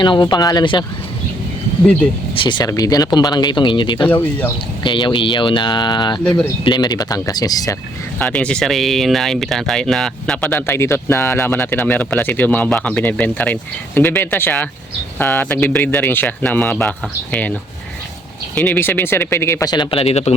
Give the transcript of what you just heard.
Ano pong pangalan ni sir? Bide. Si Sir Bidi. Ano pong barangay itong inyo dito? Ayaw iyaw. Yayaw Iyaw na Lemery. Lemery, Batangas yun si Sir. Ating si Sir ay naimbitahan tayo, na napadaan tayo dito at nalaman natin na meron pala sito yung mga bakang binebenta rin. Nagbebenta siya at nagbe-breed na rin siya ng mga baka. Ayan o. Yun ibig sabihin, sir, pwede kayo pasyalan pala dito pag